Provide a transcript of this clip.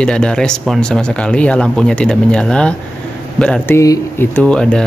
Tidak ada respon sama sekali ya, lampunya tidak menyala, berarti itu ada